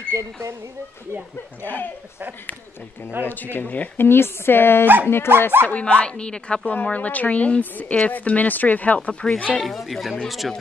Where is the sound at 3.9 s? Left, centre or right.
Left.